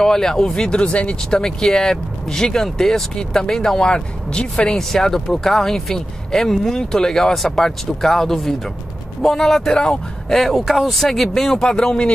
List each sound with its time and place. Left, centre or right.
0.0 s speech: centre
0.9 s speech: left
1.4 s speech: centre
4.7 s speech: centre
10.3 s speech: centre; by 12.1 s left